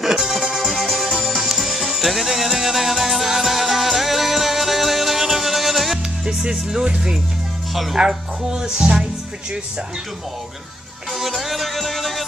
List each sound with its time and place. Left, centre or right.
0.0 s music: centre
6.2 s speech: centre
7.7 s speech: centre
8.0 s speech: centre
11.1 s music: centre